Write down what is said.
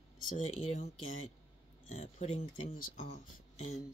so that you don't get putting things off and